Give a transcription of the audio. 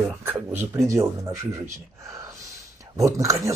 как бы за пределами нашей жизни. Вот, наконец,